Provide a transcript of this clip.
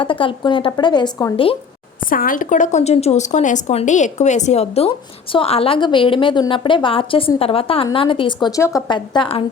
కలుపుకునేటప్పుడే వేసుకోండి. సాల్ట్ కూడా కొంచెం చూసుకొని వేసుకోండి, ఎక్కువ వేసేయొద్దు. సో అలాగ వేడి మీద ఉన్నప్పుడే వార్చేసిన తర్వాత అన్నాన్ని తీసుకొచ్చి ఒక పెద్ద